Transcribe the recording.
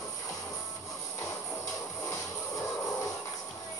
(no speech)